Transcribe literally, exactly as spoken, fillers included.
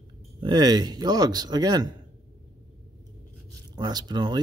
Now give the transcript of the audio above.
Hey, Yogs, again. Last but not least.